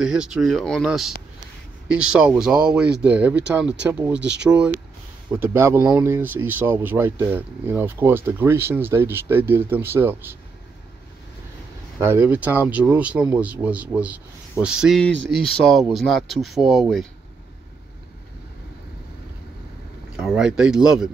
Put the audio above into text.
The history on us, Esau was always there. Every time the temple was destroyed with the Babylonians, Esau was right there. You know, of course, the Grecians, they did it themselves. Right? Every time Jerusalem was seized, Esau was not too far away. All right, they love it.